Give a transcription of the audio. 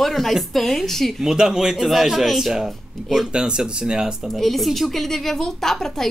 Na estante. Muda muito, né, Joyce, a importância do cineasta, né? Ele sentiu que ele devia voltar para.